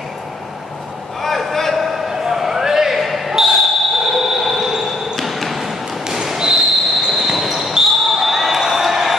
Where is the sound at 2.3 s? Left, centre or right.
Centre.